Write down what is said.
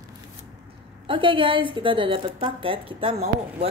Oke guys, kita udah dapet paket. Kita mau buat